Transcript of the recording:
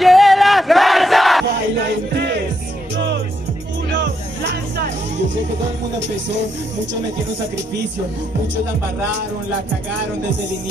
Lanza. Baila en 3, 2, 1, lanza. Yo sé que todo el mundo empezó, muchos metieron sacrificio, muchos la embarraron, la cagaron desde el inicio.